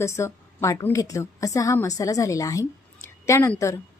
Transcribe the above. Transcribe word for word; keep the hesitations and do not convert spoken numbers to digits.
असं वाटून घेतलं, असा हा मसाला झालेला आहे. त्यानंतर.